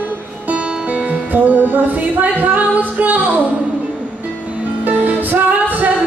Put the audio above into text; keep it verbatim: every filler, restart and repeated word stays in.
Followed my feet like I was grown. Five, seven.